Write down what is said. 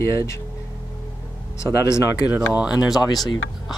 The edge. So that is not good at all. And there's obviously